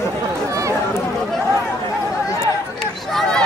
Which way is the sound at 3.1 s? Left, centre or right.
Centre.